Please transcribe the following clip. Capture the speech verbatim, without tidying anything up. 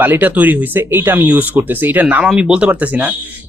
বালিটা তৈরি হয়েছে, এইটা আমি ইউজ করতেছি। এটার নাম আমি বলতে পারতেছি না।